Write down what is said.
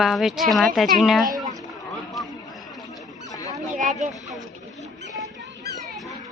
આવે છે માતાજીના. રાજસ્થાન.